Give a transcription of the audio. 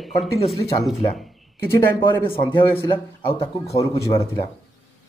Continuously ଚାଲୁଥିଲା। କିଛି time ପରେ ଏବେ ସନ୍ଧ୍ୟା ହୋଇ ଆସିଲା ଆଉ ତାକୁ ଘରକୁ ଯିବାର ଥିଲା।